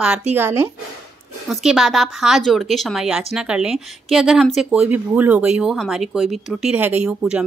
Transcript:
आरती गा लें। उसके बाद आप हाथ जोड़ के क्षमा याचना कर लें कि अगर हमसे कोई भी भूल हो गई हो, हमारी कोई भी त्रुटि रह गई हो पूजा।